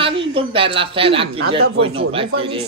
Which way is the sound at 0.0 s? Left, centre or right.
Centre.